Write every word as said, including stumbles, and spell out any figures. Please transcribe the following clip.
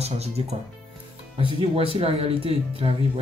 On se dit quoi? On se dit, voici la réalité de la vie.